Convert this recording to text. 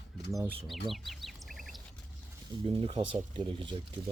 Bundan sonra günlük hasat gerekecek gibi.